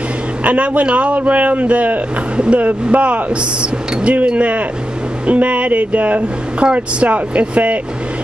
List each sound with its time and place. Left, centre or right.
0.4 s a man's voice: right